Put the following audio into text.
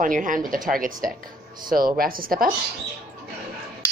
On your hand with the target stick. So Rasta, step up.